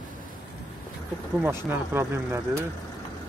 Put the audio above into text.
Bu maşınların problemi nədir?